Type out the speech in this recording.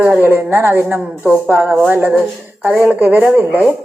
கதை எழுதினான். அது இன்னும் தொகுப்பாகவோ அல்லது கதைகளுக்கு வரவில்லை.